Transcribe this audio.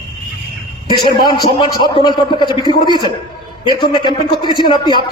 দেশের মান সম্মান সব ডোনাল্ড ট্রাম্পের কাছে বিক্রি করে দিয়েছেন। এর জন্য ক্যাম্পেইন করতে গেছিলেন আপনি।